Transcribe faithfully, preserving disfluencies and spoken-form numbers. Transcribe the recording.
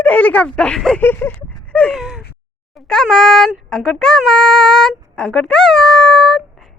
Helicopter. Come on, Ankur, come on, Ankur, come on.